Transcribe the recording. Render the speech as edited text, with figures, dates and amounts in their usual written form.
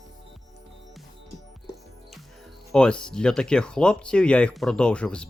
Ось для таких хлопців я їх продовжив.